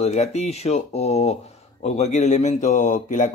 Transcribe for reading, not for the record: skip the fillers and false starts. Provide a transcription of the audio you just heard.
Del gatillo o cualquier elemento que la